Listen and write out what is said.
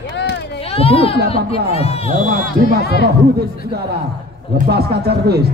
10-18 lewat Dimas Rohudin saudara. Lepaskan servis.